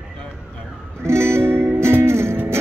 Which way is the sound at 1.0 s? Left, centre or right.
Right.